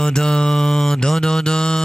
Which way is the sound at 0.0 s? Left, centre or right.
Centre.